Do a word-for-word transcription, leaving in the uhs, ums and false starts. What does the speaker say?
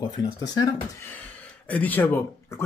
Qua fino a stasera. E dicevo,